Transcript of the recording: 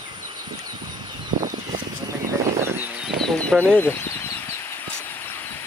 මෙන්න ගිල ඉතල තියෙනවා. උග්‍ර නේද?